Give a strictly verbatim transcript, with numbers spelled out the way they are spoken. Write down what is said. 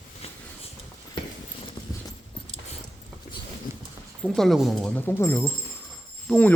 똥 싸려고 넘어갔나? 똥 싸려고? 똥은.